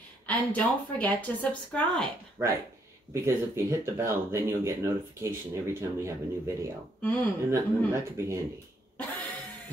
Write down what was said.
And don't forget to subscribe. Right. Because if you hit the bell, then you'll get notification every time we have a new video. And that could be handy.